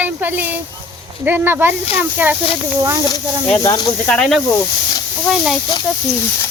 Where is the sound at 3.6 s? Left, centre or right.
Left.